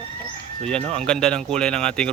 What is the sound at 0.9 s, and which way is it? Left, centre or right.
Speech, centre.